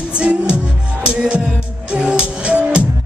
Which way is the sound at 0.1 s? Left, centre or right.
Right.